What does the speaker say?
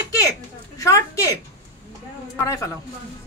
Cape, short Cape, সরাই ফেলো।